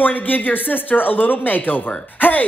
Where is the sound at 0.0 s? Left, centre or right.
Left.